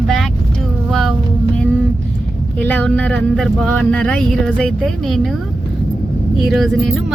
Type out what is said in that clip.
Back to Wow Women. ఎలా ఉన్నారు అందరు? బాగున్నారా? ఈరోజు నేను.